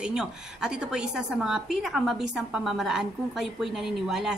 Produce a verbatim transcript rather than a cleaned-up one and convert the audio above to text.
Inyo. At ito po ay isa sa mga pinakamabisang pamamaraan kung kayo po'y naniniwala.